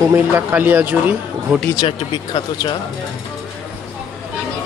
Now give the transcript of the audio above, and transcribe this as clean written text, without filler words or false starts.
কুমিল্লা খালিয়াজুড়ি ঘটি চা একটি বিখ্যাত চা।